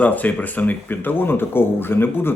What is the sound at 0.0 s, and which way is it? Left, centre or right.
Speech, left.